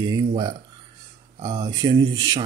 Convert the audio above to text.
Well, if you're new to the channel,